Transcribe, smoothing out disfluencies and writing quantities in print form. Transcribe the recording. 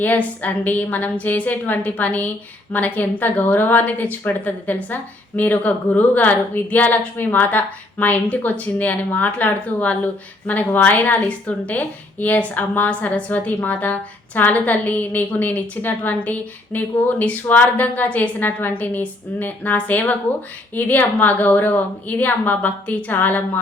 Yes అండి, మనం చేసేటువంటి పని మనకి ఎంత గౌరవాన్ని తెచ్చిపెడుతుంది తెలుసా? మీరు ఒక గురువు గారు, విద్యాలక్ష్మి మాత మా ఇంటికి వచ్చింది అని మాట్లాడుతూ వాళ్ళు మనకు వాయనాలు ఇస్తుంటే, ఎస్ అమ్మ సరస్వతి మాత చాలు తల్లి, నీకు నేను ఇచ్చినటువంటి, నీకు నిస్వార్థంగా చేసినటువంటి నా సేవకు ఇది అమ్మ గౌరవం, ఇది అమ్మ భక్తి చాలమ్మా.